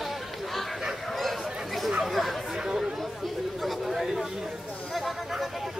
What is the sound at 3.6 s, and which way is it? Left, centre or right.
Chatter, centre.